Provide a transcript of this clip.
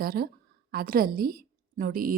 ಅದರಲ್ಲಿ ನೋಡಿ.